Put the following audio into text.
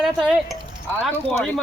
આ કોળી.